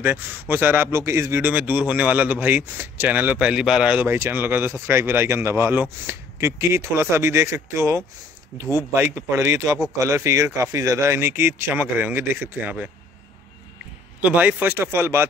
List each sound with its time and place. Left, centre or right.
0.0 s speech: right
1.4 s speech: right
4.1 s speech: right
14.2 s speech: centre